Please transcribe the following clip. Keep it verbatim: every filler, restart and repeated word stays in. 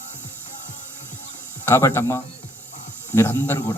కాబట్టి అమ్మ, మీరందరూ కూడా.